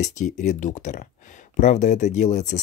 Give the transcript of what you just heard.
Редуктора. Правда, это делается.